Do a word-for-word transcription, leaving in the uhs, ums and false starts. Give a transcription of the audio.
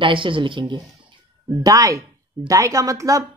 Dices लिखेंगे। Die, die का मतलब।